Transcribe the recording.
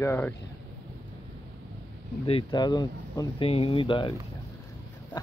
Aqui. Deitado onde tem umidade.